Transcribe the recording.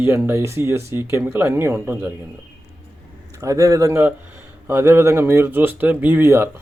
E&I, CSE, chemical అన్నీ ఉండటం జరిగింది. అదేవిధంగా మీరు చూస్తే బీవీఆర్.